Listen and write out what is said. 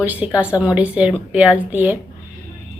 করছি কাঁচামরিচের পেঁয়াজ দিয়ে।